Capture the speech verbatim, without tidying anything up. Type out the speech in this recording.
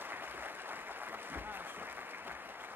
Más.